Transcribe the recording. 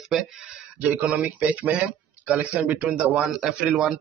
पे जो economic page में है। Collection between the 1 April 1।